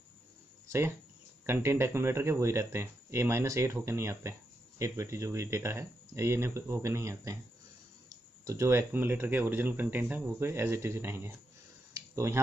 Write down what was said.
सही है। Content accumulator के वही रहते हैं, A -8 होके नहीं आते हैं, 8 बिट जो भी डेटा है ये नहीं होके नहीं आते हैं। तो जो एक्यूमुलेटर के ओरिजिनल कंटेंट है वो कोई as it is रहेंगे। तो यहाँ।